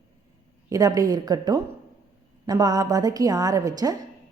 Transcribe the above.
இது அப்படியே இருக்கட்டும். நம்ம வதக்கி ஆற வச்ச